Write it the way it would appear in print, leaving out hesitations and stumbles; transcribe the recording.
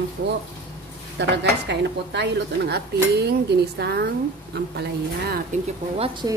Po. Tara guys, kain na po tayo. Luto ng ating ginisang ampalaya. Thank you for watching.